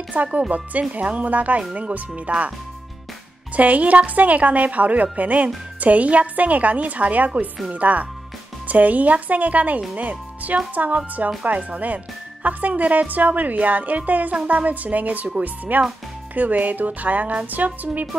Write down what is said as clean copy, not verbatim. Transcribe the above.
차고 멋진 대학 문화가 있는 곳입니다. 제1학생회관의 바로 옆에는 제2학생회관이 자리하고 있습니다. 제2학생회관에 있는 취업창업지원과에서는 학생들의 취업을 위한 1대1 상담을 진행해주고 있으며 그 외에도 다양한 취업준비